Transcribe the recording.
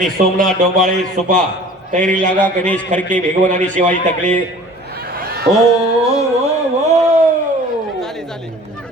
सोमनाथ डोंबाळे सुपा. तयारी लागा गणेश खडके भिगवण आणि शिवाजी टकले. ओ ओ ओ ओ.